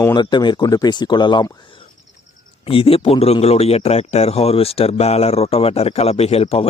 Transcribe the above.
ஓனர்கிட்ட மேற்கொண்டு பேசிக்கொள்ளலாம். இதே போன்று உங்களுடைய tractor, harvester, baler, rotavator, கலப்பைகள், power